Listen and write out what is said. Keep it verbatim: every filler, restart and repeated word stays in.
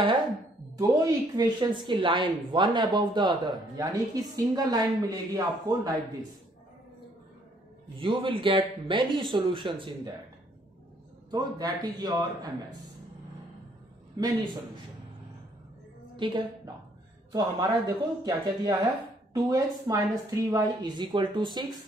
है दो इक्वेशंस की line one above the other, यानी कि सिंगल लाइन मिलेगी आपको like this. You will get many solutions in that. तो that is your M S, many solution. ठीक है ना। तो हमारा देखो क्या क्या दिया है, two x minus three y is equal to six.